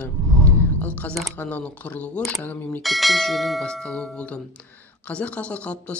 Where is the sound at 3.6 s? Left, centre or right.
Centre.